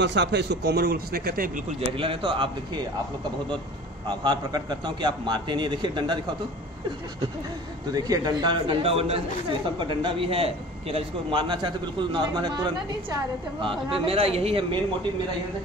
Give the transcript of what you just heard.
सांप है, इसको common wolf snake कहते हैं, बिल्कुल जहरीला नहीं। तो आप देखिए, आप लोग का बहुत बहुत आभार प्रकट करता हूँ कि आप मारते नहीं। देखिए डंडा दिखाओ तो देखिए डंडा डंडा वंडा ये सब का डंडा भी है कि अगर इसको मारना चाहे तो बिल्कुल नॉर्मल है, तुरंत। नहीं चाह रहे थे। हाँ, तो मेरा यही है मेन मोटिव, मेरा यही है।